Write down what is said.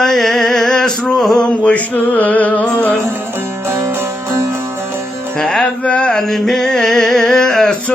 Es ruhum kuştur. Evvelimiz.